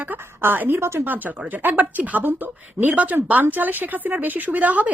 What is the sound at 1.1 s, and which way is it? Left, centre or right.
A woman's voice, right.